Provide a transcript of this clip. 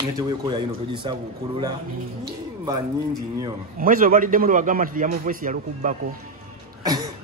Neteweeko yayino togisabuukulula, nyimba nyingi nnyo. Mwezi obaliddemu lwewagamba nti Liam Voice yalukubbako.